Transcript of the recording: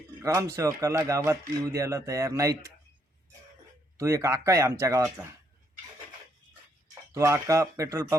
ग्रामसेवकाला गावात येऊ द्यायला तयार नाहीत. तो एक आका आहे आमच्या गावातला. तो आका पेट्रोल पंप.